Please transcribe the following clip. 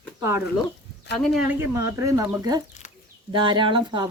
പാടുള്ളൂ. അങ്ങനെയാണെങ്കിൽ മാത്രമേ നമുക്ക് ധാരാളം.